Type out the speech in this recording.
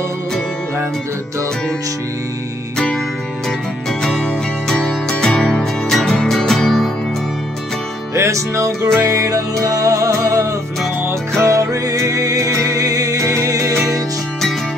And a double cheese. There's no greater love nor courage.